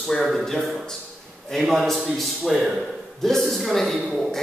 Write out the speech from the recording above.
Square of the difference, a minus b squared. This is going to equal